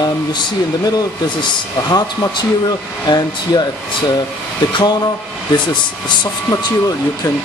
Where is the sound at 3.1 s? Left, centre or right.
Left.